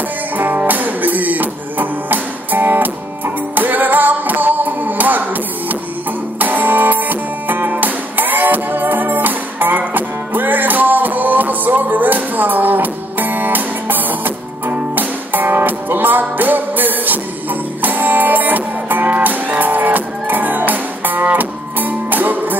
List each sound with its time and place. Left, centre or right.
0.4 s music: right